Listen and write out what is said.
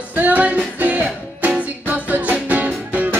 Você vai dizer se gosta de mim.